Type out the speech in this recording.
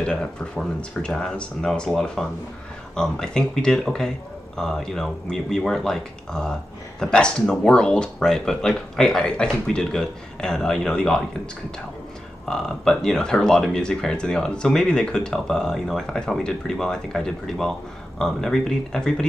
Did a performance for jazz, and that was a lot of fun. I think we did okay. We weren't like the best in the world, right? But like I think we did good, and the audience could tell. But there were a lot of music parents in the audience, so maybe they could tell. But I thought we did pretty well. I think I did pretty well. And everybody.